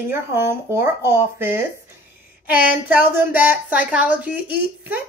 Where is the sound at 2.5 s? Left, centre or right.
Right.